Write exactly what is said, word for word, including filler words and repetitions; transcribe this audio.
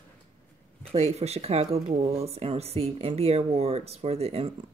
Played for Chicago Bulls and received N B A awards for the